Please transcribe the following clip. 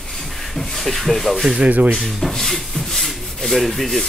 6 days a week. 6 days a week. Very busy.